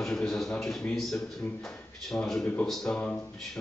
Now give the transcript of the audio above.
Żeby zaznaczyć miejsce, w którym chciała, żeby powstała świątynia.